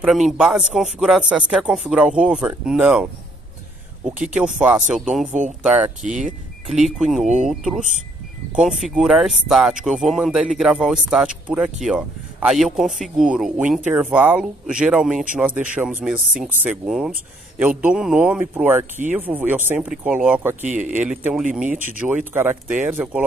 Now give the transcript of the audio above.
Para mim, base configurada, você quer configurar o hover? Não. O que que eu faço? Eu dou um voltar aqui, clico em outros, configurar estático. Eu vou mandar ele gravar o estático por aqui, ó. Aí eu configuro o intervalo, geralmente nós deixamos mesmo 5 segundos. Eu dou um nome para o arquivo, eu sempre coloco aqui, ele tem um limite de 8 caracteres, eu coloco